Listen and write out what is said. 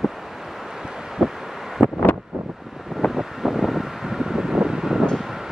(no speech)